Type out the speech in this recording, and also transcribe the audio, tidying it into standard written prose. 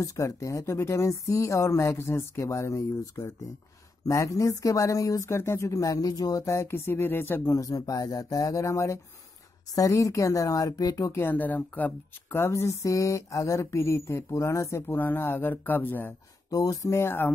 करते हैं तो विटामिन सी और मैग्नीज के बारे में यूज करते हैं। मैग्नीज के बारे में यूज करते हैं क्योंकि मैग्नीज जो होता है किसी भी रेचक गुण उसमें पाया जाता है। अगर हमारे शरीर के अंदर, हमारे पेटों के अंदर हम कब्ज से अगर पीड़ित है, पुराना से पुराना अगर कब्ज है, तो उसमें हम।